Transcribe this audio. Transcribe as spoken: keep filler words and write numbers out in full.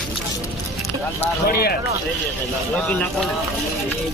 Khodiyar.